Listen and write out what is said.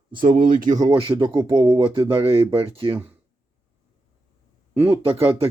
За великі гроші докуповувати на Рейберті. Ну, така.